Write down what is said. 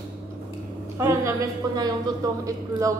Parang na-miss ko na yung totoong itlog.